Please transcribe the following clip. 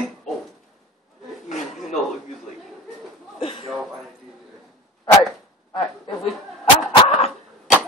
Oh. You know, he was like, Yo, I didn't do this. All right. If we.